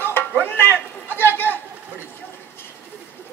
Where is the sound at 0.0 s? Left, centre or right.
Left.